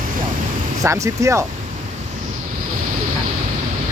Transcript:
30 เที่ยว